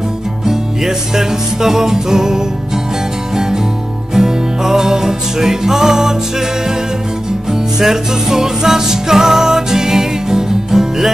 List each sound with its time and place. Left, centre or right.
0.5 s music: centre
7.8 s music: centre